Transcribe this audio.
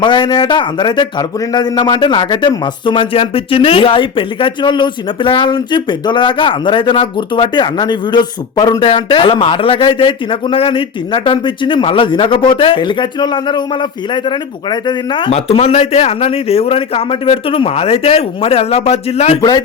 అయినాయట. అందరైతే కడుపు నిండా తిన్నామంటే నాకైతే మస్తు మంచిగా అనిపించింది. ఇక ఈ పెళ్లికి వచ్చిన వాళ్ళు చిన్న పిల్లగాళ్ళ నుంచి పెద్దోళ్ళ దాకా అందరైతే నాకు గుర్తుపట్టి అన్న నీ వీడియో సూపర్ ఉంటాయంటే అలా మాటలకైతే తినకున్నా గానీ తిన్నట్టు అనిపించింది. మళ్ళీ తినకపోతే పెళ్లికి వచ్చిన వాళ్ళు అందరూ మళ్ళీ ఫీల్ అవుతారని బుక్కడైతే తిన్నా. మత్తు మంది అయితే అన్న నీ దేవురని కామెంట్ పెడుతుండు. మాదైతే ఉమ్మడి ఆదిలాబాద్ జిల్లా. ఇప్పుడైతే.